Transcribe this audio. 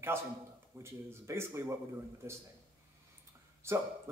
Calcium buildup, which is basically what we're doing with this thing. So